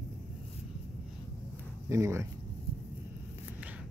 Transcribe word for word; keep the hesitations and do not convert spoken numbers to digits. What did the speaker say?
Anyway.